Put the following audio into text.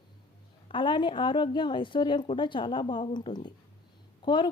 అలానే ఆరోగ్యం, ఐశ్వర్యం కూడా చాలా బాగుంటుంది.